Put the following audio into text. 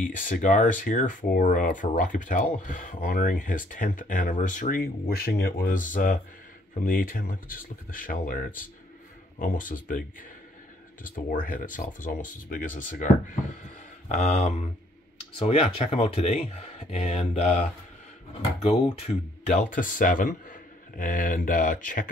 Cigars here for Rocky Patel, honoring his 10th anniversary, wishing it was from the A10. Just look at the shell there. It's almost as big. Just the warhead itself is almost as big as a cigar. So yeah, check them out today, and go to Delta 7 and check